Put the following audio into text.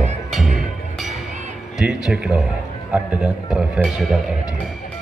Di DJ Klo, andalan profesional audio.